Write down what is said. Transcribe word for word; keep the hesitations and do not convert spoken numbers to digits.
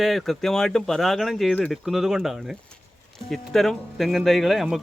കൃത്യമായിട്ടും പരാഗണം ചെയ്ത് എടുക്കുന്നത് കൊണ്ടാണ് ഇത്തരം തെങ്ങും തൈകളെ നമുക്ക്.